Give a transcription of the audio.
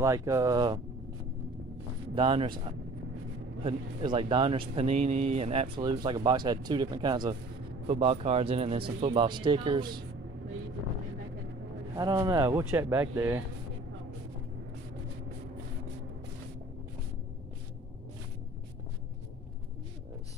Like Donruss, it was like Donruss Panini and Absolutes, like a box had two different kinds of football cards in it and then some football stickers. I don't know. We'll check back there. Let's